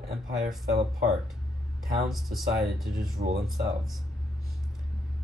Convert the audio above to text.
Empire fell apart, towns decided to just rule themselves.